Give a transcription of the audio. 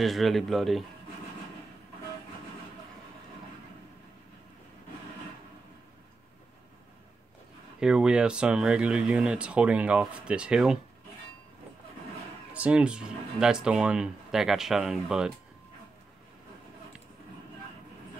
Is really bloody. Here we have some regular units holding off this hill. Seems that's the one that got shot in the butt.